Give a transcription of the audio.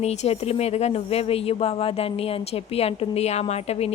నీ చేతుల మీదుగా నువ్వే వెయ్యు బావా దాన్ని అని చెప్పి అంటుంది. ఆ మాట విని.